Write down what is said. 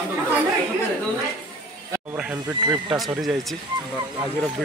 ଆମର ହେମ୍ପି ଟ୍ରିପ୍ଟା ସରିଯାଇଛି ଆଜିର।